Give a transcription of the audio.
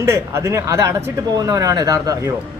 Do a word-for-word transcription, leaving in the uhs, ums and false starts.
അതിന് അത് അടച്ചിട്ട് പോകുന്നവനാണ് യഥാർത്ഥ ഹീറോ.